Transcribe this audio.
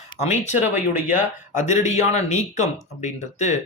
அமைச்சரவையுடைய அதிரடியான நீக்கம் அப்படின்றது.